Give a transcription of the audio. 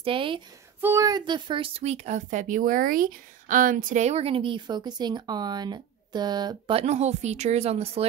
Day for the first week of February. Today we're going to be focusing on the buttonhole features on the